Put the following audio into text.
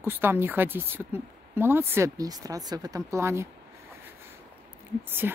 Кустам не ходить. Вот молодцы администрация в этом плане. Видите?